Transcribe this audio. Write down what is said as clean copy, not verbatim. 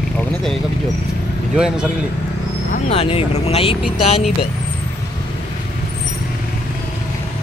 O ganito eh, ikaw video. Video mo sarili. Ang ano eh, murag mga ipit ani ba?